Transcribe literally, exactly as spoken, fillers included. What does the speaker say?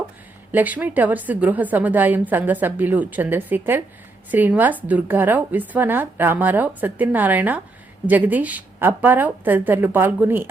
Lakshmi towers గృహ సముదాయం సంఘ సభ్యులు చంద్రశేఖర్, శ్రీనివాస్, దుర్గారావు, విశ్వనాథ్, రామారావు, సత్యనారాయణ, జగదీష్, అప్పారావు తదితరులు పాల్గొని.